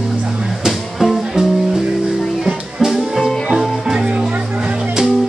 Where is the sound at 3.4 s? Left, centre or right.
Centre.